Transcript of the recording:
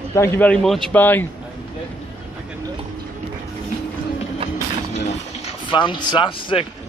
Thank you very much. Bye. Fantastic.